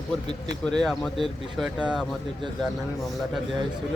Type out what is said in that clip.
উপর ভিত্তি করে আমাদের বিষয়টা, আমাদের যে যার নামে মামলাটা দেওয়া হয়েছিল।